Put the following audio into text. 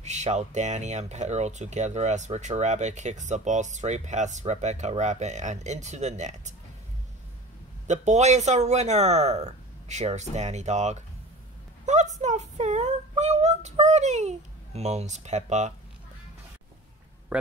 Shout Danny and Pedro together as Richard Rabbit kicks the ball straight past Rebecca Rabbit and into the net. The boy is a winner, cheers Danny Dog. That's not fair. We weren't ready, moans Peppa.